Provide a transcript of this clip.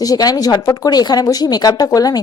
তো সেখানে আমি ঝটপট করে এখানে বসে মেকআপটা করলাম।